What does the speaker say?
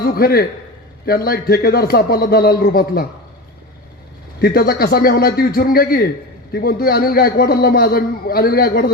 राजू खरे त्यांना एक ठेकेदार सापाला दलाल रूपातला, ती त्याचा कसा मेहुणा ती विचारून घ्या की. ती म्हणतोय अनिल गायकवाडांना माझा अनिल गायकवाड.